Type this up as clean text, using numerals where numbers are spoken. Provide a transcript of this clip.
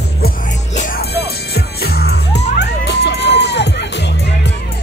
Right, left, cha-cha. Cha-cha with that thing, y'all.